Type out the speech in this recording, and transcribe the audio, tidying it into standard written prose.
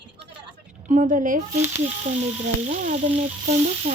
ಮೊದಲೇ ಫಿಶ್ ಇಟ್ಕೊಂಡಿದ್ರಲ್ವ, ಅದನ್ನ ಎತ್ಕೊಂಡು.